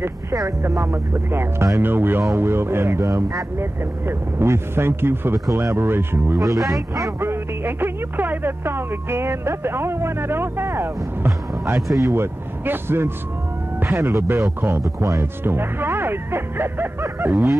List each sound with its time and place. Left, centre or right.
0.0 s speech: right
0.6 s speech: right
4.1 s speech: right
6.4 s speech: right
7.2 s speech: right
13.8 s speech: right
17.0 s speech: right